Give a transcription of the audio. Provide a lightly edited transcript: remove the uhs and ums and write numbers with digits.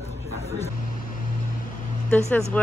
This is what